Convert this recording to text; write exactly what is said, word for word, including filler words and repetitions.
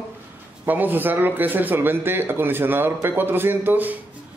Vamos a usar lo que es el solvente acondicionador P cuatrocientos.